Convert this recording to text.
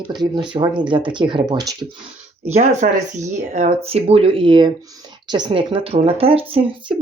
Потрібно сьогодні для таких грибочків. Я зараз цибулю і чесник натру на терці.